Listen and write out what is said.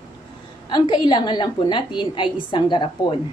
Ang kailangan lang po natin ay isang garapon.